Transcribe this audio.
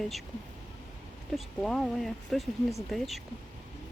Хтось плаває, хтось в гніздечко.